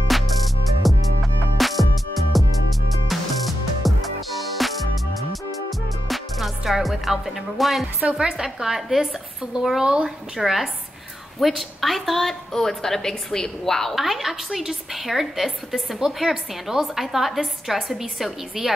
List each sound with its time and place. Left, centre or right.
0.8 s music: centre
6.0 s music: centre
8.1 s speech: right
10.3 s a woman's voice: centre
13.9 s a woman's voice: centre